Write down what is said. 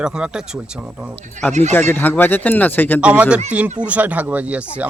এরকম একটা চলছে মোটামুটি। আপনি কি আগে ঢাক বাজাতেন না সেইখান থেকে? আমাদের তিন পুরুষ হয় ঢাক বাজিয়ে আসছে।